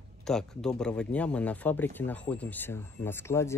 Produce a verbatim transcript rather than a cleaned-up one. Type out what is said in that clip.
Так, доброго дня, мы на фабрике находимся, на складе.